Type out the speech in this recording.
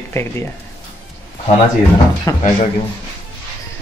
फेंक दिया। खाना चाहिए था ना, फेंका क्यों?